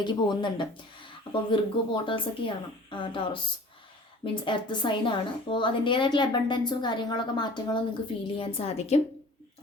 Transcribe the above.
പോകുന്നുണ്ട്. അപ്പോൾ Virgo പോർട്ടൽസൊക്കെയാണ് Taurus, means earth സൈനാണ്. അപ്പോൾ അതിന്റേതായിട്ടുള്ള അബണ്ടൻസും കാര്യങ്ങളൊക്കെ മാറ്റങ്ങളും നിങ്ങൾക്ക് ഫീൽ ചെയ്യാൻ സാധിക്കും.